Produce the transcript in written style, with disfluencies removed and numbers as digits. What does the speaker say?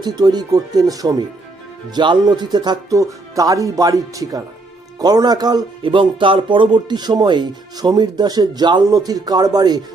তৈরি করতেন সমীর। জাল নথিতে থাকত তারই বাড়ির ঠিকানা। করোনাকাল এবং তার পরবর্তী সময়েই সমীর দাসের জাল নথির কারবারে।